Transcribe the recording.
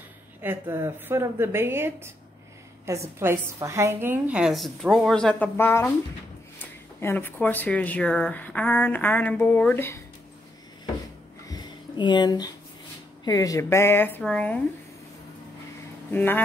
At the foot of the bed, has a place for hanging, has drawers at the bottom. And of course, here's your ironing board. And here's your bathroom.